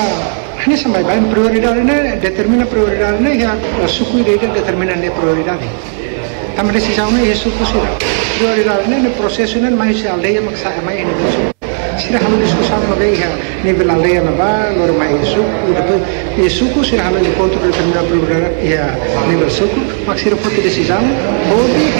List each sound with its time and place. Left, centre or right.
0.7 s a man's voice: left
6.6 s a man's voice: left
12.1 s a man's voice: left